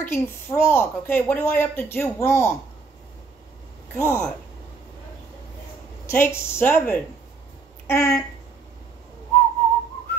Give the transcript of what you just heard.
Freaking frog, okay? What do I have to do wrong? God. Take 7.